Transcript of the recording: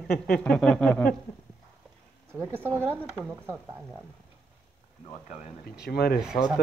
Sabía que estaba grande, pero no que estaba tan grande. No va a caber en el Pinche madresota.